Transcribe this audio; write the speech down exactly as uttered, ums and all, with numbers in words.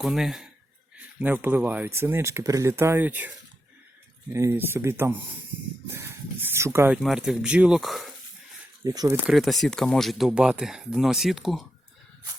Вони не впливають. Синички прилітають і собі там шукають мертвих бджілок. Якщо відкрита сітка, можуть довбати дно сітку.